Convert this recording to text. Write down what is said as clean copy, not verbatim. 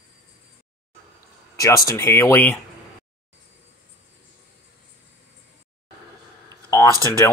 Justin Haley, Austin Dillon.